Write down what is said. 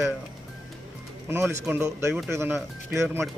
ಮನವೊಲಿಸಿಕೊಂಡು ದಯವಿಟ್ಟು ಇದನ್ನು ಕ್ಲಿಯರ್ ಮಾಡಿ.